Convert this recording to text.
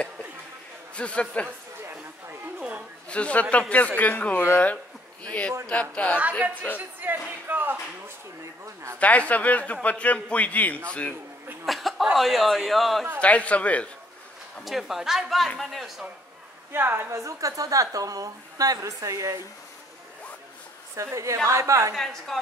Ți se toptesc în gură. E tata, Și ție, Nico. Nu știi, nu-i bolnav. Stai să vezi după ce îmi pui dinți. Oi, oi, oi. Stai să vezi. Ce faci? N-ai bani, mă, Nelson. Ia, ai văzut că ți-o dat omul. N-ai vrut să iei. Să vedem, ai bani.